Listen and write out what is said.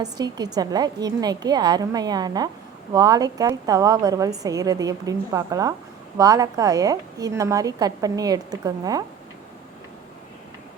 ஸ்ரீ கிச்சனில் இன்றைக்கி அருமையான வாழைக்காய் தவா வறுவல் செய்கிறது எப்படின்னு பார்க்கலாம். வாழைக்காயை இந்த மாதிரி கட் பண்ணி எடுத்துக்கோங்க.